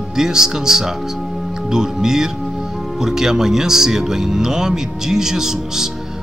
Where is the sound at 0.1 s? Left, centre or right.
Centre.